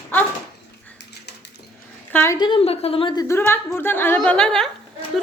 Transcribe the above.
Al. Kaydırın bakalım hadi. Dur bak buradan arabalara. Dur.